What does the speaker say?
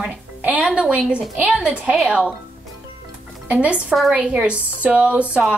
And the wings and the tail. And this fur right here is so soft.